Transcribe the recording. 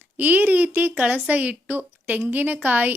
ಈ ರೀತಿ ಕಳಸ ಇಟ್ಟು ತೆಂಗಿನಕಾಯಿ.